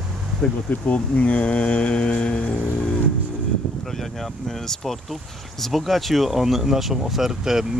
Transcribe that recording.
Tego typu uprawiania sportów. Wzbogacił on naszą ofertę.